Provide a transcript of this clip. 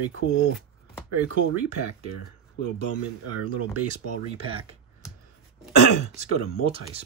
Very cool repack there. Little Bowman or little baseball repack. Let's go to multi.